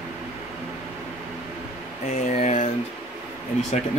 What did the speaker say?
And any second